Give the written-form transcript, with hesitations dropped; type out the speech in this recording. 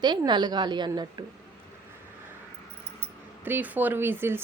నలగాలి అన్నట్టు. 3-4 విజిల్స్.